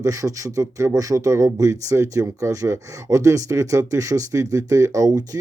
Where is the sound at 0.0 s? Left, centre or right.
Right.